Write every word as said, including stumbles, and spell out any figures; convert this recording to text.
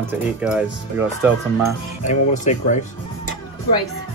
To eat, guys. We got Stilton mash. Anyone want to say grace? Grace.